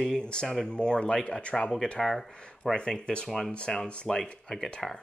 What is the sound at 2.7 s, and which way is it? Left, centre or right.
Speech, left.